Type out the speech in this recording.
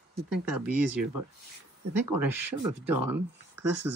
I think that'd be easier, but I think what I should have done, this is